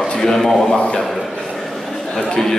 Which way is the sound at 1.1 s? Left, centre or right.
Centre.